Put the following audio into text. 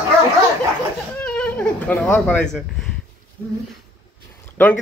ডন আবার পালাইছে। ডন।